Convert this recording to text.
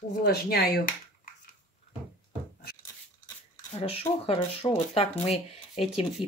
Увлажняю. Хорошо, хорошо. Вот так мы этим и